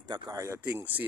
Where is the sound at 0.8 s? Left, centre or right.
Right.